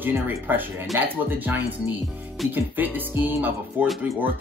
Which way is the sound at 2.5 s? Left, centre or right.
Right.